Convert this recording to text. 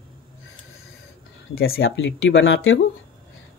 जैसे आप लिट्टी बनाते हो।